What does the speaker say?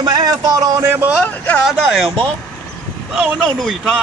Asphalt on there, boy. God damn, boy. Oh, don't do you trying.